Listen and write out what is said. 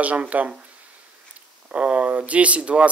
Там 10-20.